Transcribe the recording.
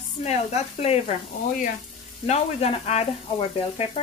Smell that flavor. Oh yeah. Now we're gonna add our bell pepper.